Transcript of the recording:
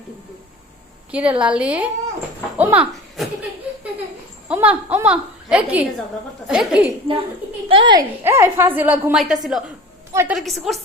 কি রে লালি, ওমা ওমা ওমা, এ কি এ কি, এই এই ফাজিলা ঘুমাইতেছিল, ওই তোর কিছু করছে।